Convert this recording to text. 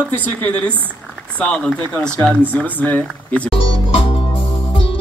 Çok teşekkür ederiz. Sağ olun. Tekrar hoş geldiniz diyoruz ve gece.